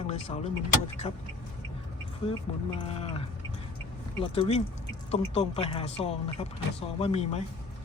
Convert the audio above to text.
เลยเสาเลยหมุนหมดครับ ฟืบหมุนมา เราจะวิ่งตรงๆไปหาซองนะครับ หาซองว่ามีไหม